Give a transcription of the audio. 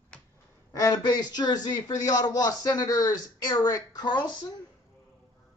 And a base jersey for the Ottawa Senators, Erik Karlsson.